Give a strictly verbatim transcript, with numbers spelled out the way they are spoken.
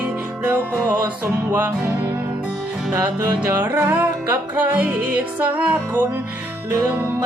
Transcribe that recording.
แล้วก็สมหวัง ถ้าเธอจะรักกับใครอีกสักคน ลืม